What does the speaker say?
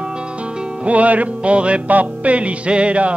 Cuerpo de papel y cera.